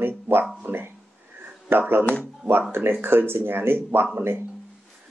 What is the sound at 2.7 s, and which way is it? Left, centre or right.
Speech, right.